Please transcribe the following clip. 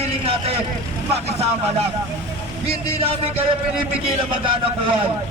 Hiling natin, makisama lang. Hindi namin kayo pinipigilan maghanap buhay.